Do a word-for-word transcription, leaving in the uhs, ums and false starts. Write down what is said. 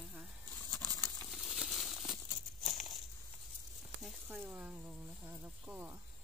นะคะ ค่อยๆวางลงนะคะ แล้วก็